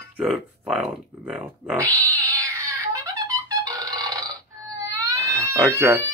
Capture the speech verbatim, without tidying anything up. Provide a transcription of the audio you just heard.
Get a file the nail. No. Okay.